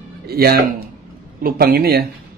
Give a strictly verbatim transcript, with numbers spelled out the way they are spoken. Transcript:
Yang lubang ini ya.